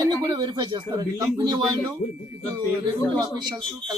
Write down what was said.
అన్ని కూడా వెరిఫై చేస్తారు కంపెనీ వాళ్ళు, ఇటు రెవెన్యూ ఆఫీషియల్స్.